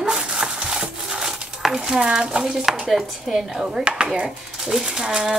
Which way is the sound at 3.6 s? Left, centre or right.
Centre.